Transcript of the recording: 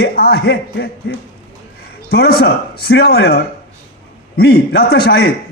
आहे. हे थोडंसं श्रीरावळ्यावर मी रात्र शाळेत.